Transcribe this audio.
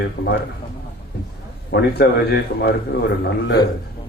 விஜயகுமார், வனிதா விஜயகுமாருக்கு ஒரு நல்ல